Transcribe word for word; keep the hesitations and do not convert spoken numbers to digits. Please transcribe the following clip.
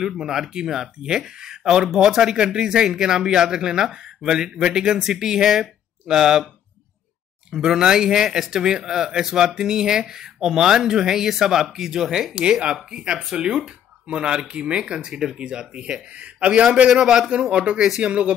Monarchy में आती है। और बहुत सारी कंट्रीज हैं, इनके नाम भी याद रख लेना। वेटिकन सिटी है, ब्रुनाई है, एस्वातिनी है, ओमान जो है, ये सब आपकी जो है ये आपकी एब्सोल्यूट मोनार्की में कंसीडर की जाती है। अब यहाँ पे अगर मैं बात करूं ऑटोक्रेसी, हम लोग।